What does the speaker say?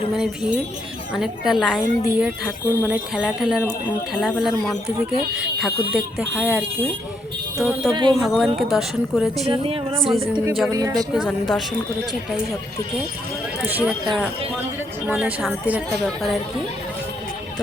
পরিমাণে ভিড়, অনেকটা লাইন দিয়ে ঠাকুর মানে ঠেলা ফেলার মধ্যে থেকে ঠাকুর দেখতে হয় আর কি। তো তবুও ভগবানকে দর্শন করেছি, শ্রী জগন্নাথ দেবকে দর্শন করেছি, এটাই সব থেকে খুশির একটা, মনে শান্তির একটা ব্যাপার আর কি। তো।